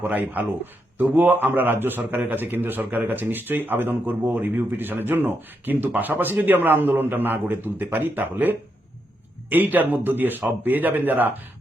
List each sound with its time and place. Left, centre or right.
0.0 s speech: right